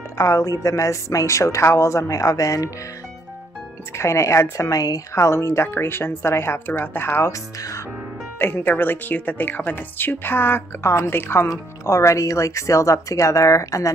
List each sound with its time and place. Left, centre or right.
0.2 s speech: left
4.0 s speech: left
11.4 s speech: left